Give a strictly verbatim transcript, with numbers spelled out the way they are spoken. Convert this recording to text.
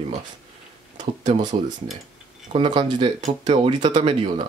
ます。取っ手もそうですね。こんな感じで取っ手を折りたためるような。